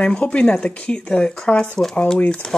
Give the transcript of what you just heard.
I'm hoping that the cross will always fall.